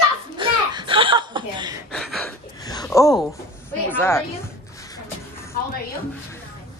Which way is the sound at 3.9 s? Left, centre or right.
Centre.